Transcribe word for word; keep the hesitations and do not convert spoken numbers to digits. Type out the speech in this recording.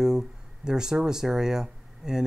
Their service area. And